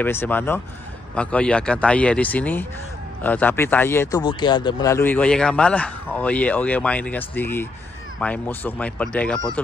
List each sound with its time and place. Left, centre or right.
0.0 s speech: centre